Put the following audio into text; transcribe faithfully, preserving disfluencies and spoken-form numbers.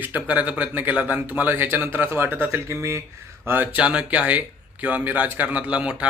Disturb करायचा प्रयत्न केला आणि तुम्हाला ह्याच्यानंतर असं वाटत असेल की मी अ, चाणक्य आहे किंवा मी राजकारणातला मोठा.